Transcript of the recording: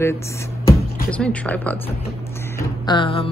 Here's my tripod setup.